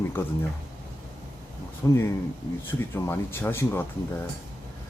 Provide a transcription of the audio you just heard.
있거든요. 손님이 술이 좀 많이 취하신 것 같은데.